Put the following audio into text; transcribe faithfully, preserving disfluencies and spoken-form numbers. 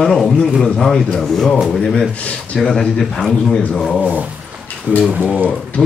없는 그런 상황이더라고요. 왜냐면 제가 사실 이제 방송에서 그 뭐.